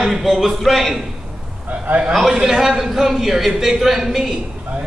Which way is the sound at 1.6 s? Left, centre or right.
Right.